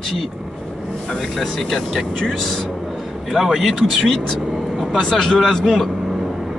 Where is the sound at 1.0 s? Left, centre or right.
Centre.